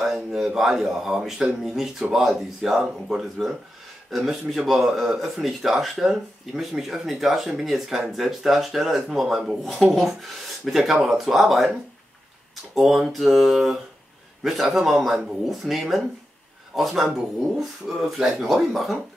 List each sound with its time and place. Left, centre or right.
0.6 s speech: centre
12.7 s speech: centre